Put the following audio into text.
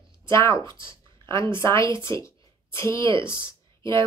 Doubt, anxiety, tears.